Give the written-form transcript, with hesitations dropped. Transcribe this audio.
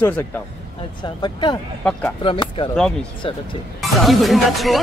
छोड़ सकता हूँ। अच्छा पक्का? पक्का, प्रॉमिस करो। प्रॉमिस। चलो ठीक।